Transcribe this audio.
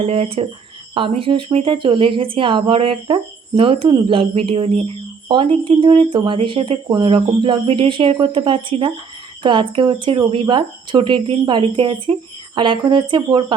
ভালো আছো। আমি সুস্মিতা চলে এসেছি আবারও একটা নতুন ব্লগ ভিডিও নিয়ে। অনেক দিন ধরে তোমাদের সাথে কোনো রকম blog video share করতে পারছি না। তো আজকে হচ্ছে রবিবার, ছুটির দিন, বাড়িতে আছি। আর এখন হচ্ছে ভোর।